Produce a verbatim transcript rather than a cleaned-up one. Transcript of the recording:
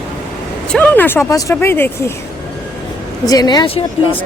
চলো না শপার্স স্টপেই দেখি, জেনে আসি অ্যাটলিস্ট।